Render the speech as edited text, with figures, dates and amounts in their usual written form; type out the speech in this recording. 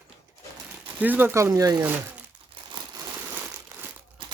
Diz bakalım yan yana.